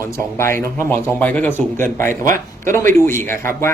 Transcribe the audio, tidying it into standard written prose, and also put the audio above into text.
อน2ใบเนาะถ้าหมอน2ใบก็จะสูงเกินไป แต่ว่าก็ต้องไปดูอีกอะครับว่า